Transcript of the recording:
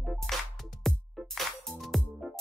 (no speech)